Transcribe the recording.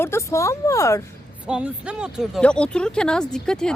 Orada soğan var. Soğanın üstüne mi oturdum? Ya otururken az dikkat et.